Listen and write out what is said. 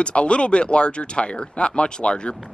It's a little bit larger tire, not much larger.